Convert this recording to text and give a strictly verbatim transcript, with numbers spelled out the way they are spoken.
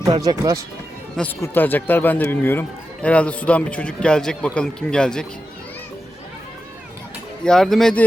Kurtaracaklar. Nasıl kurtaracaklar ben de bilmiyorum. Herhalde sudan bir çocuk gelecek. Bakalım kim gelecek. Yardım edin.